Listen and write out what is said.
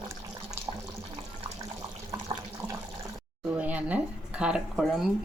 சுவையான காரக்குழம்பு.